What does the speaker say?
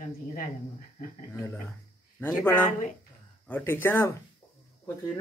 नानी प्रणाम। और ठीक है ना अब?